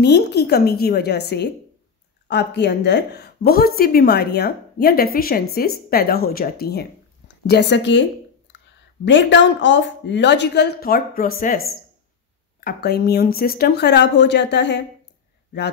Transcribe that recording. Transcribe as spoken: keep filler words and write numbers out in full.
नींद की कमी की वजह से आपके अंदर बहुत सी बीमारियां या डेफिशिएंसीज पैदा हो जाती हैं, जैसा कि breakdown of logical thought process, आपका इम्यून सिस्टम ख़राब हो जाता है। रात।